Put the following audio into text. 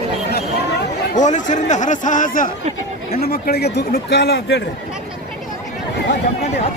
ಪೊಲೀಸರಿಂದ ಹರಸಾಹಸ, ಹೆಣ್ಣು ಮಕ್ಕಳಿಗೆ ನುಕ್ಕಾಲ ಅಂತ ಹೇಳ್ರಿ. ಜಮಖಂಡಿ.